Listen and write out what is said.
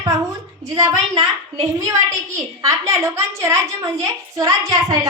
पाहून जिजाबाईंना नेहमी वाटे की आपल्या लोकांचे राज्य म्हणजे स्वराज्य असायला.